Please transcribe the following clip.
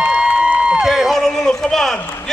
Okay, Honolulu, come on.